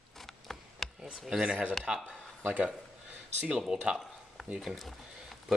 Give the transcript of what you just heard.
And then it has a top, like a sealable top. You can put